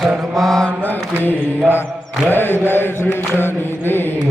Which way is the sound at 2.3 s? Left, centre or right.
Left.